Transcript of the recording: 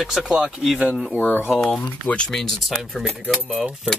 6 o'clock even, we're home, which means it's time for me to go mow.